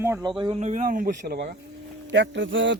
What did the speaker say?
मोडला होता, ह्यो नवीन आणून बसवला बघा ट्रॅक्टरचं.